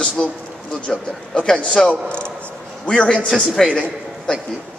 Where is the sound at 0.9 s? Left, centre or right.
Centre.